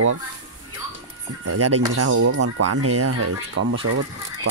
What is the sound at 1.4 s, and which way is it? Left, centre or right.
Speech, right.